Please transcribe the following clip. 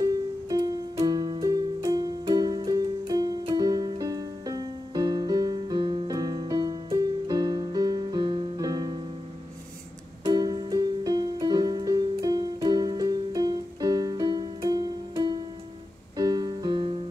(no speech)